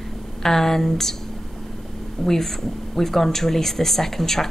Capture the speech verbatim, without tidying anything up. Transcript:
And we've we've gone to release the second track.